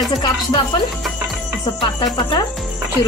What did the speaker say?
त्याचं काप सुद्धा आपण असं पातळ पातळ चिरून.